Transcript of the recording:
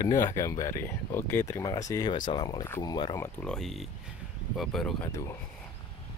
Nah, gambare. Oke, terima kasih. Wassalamualaikum warahmatullahi wabarakatuh.